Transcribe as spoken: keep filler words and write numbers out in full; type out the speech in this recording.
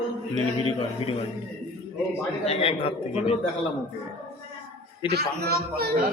Video কর, video কর। এক এক ধার থেকে। দেখালাম ওকে। এটা বাংলা।